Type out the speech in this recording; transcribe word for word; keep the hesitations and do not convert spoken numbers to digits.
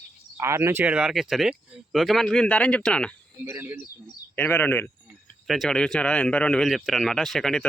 ఆరు నుంచి ఏడు వరకు ఇస్తుంది. ఓకే, మనకి దీని ధర ఏం చెప్తున్నాను? ఎనభై రెండు వేలు చెప్తున్నాను. ఎనభై రెండు వేలు. ఫ్రెండ్స్, ఇక్కడ చూసినారా, ఎనభై రెండు వేలు చెప్తారు అనమాట. సెకండ్.